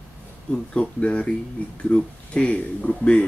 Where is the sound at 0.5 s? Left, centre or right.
Left.